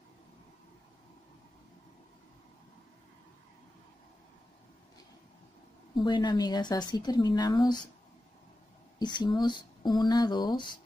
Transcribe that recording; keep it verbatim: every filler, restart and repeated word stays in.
Bueno, amigas, así terminamos. Hicimos una, dos,